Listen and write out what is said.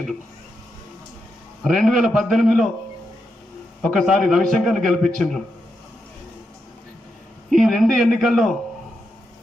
2018లో ఒకసారి రవిశంకర్ని గెలిపించిండ్రు. ఈ రెండు ఎన్నికల్లో.